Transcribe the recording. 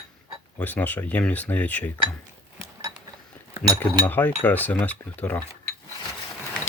Ось наша ємнісна ячейка. Накидна гайка СМС 1,5.